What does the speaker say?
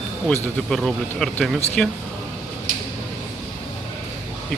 Ось де тепер роблять Артемівське. І